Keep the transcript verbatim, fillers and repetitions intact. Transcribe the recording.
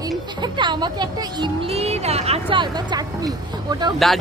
In fact আমাকে একটা ইমলির আচার বা চাটনি ওটাও।